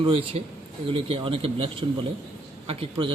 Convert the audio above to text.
রয়েছে, এগুলিকে অনেকে ব্ল্যাকস্টোন বলে, আকিক প্রজাতি।